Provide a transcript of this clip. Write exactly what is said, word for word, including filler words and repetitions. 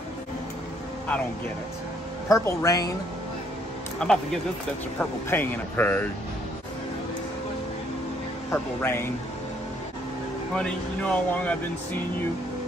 I don't get it. Purple Rain. I'm about to give this bitch a purple pain. Okay. Purple Rain. Honey, you know how long I've been seeing you?